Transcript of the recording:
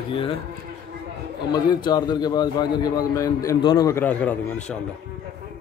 ये है और मज़ीद 4 दिन के बाद, 5 दिन के बाद मैं इन दोनों को क्रॉस करा दूँगा इंशाअल्लाह।